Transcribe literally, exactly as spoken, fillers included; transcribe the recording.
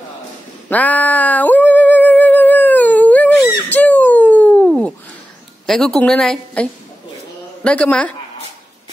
Nào. Cái cuối cùng đây này. Đây cơ mà.